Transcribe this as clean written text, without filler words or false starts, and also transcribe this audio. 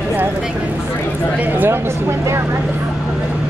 And now listen.